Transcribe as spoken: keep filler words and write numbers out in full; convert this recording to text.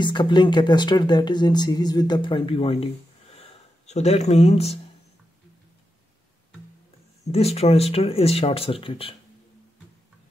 Coupling capacitor that is in series with the primary winding. So that means this transistor is short circuit.